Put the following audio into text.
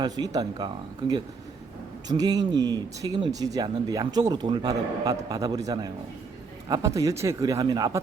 할 수 있다니까. 그게 중개인이 책임을 지지 않는데 양쪽으로 돈을 받아버리잖아요. 아파트 10채 거래하면 아파트.